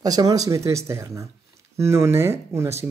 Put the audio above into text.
Passiamo alla simmetria esterna. Non è una simmetria.